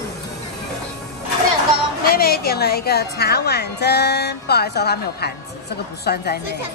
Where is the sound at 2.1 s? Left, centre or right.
Left.